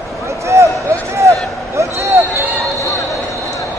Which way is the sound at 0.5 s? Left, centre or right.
Right.